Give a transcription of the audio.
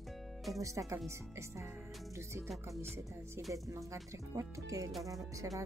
Tengo esta camiseta, esta blusita o camiseta así de manga 3/4 que se va.